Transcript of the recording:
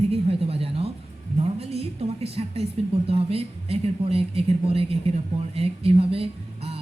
থেকেই হয়তো বা জানো, নর্মালি তোমাকে 7টা স্পিন করতে হবে, একের পর এক, একের পর এক, একের পর এক, এভাবে।